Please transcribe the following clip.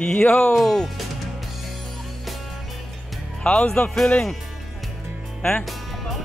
Yo, how's the feeling? Eh?